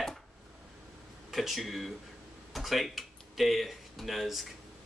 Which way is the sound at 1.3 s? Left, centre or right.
Centre.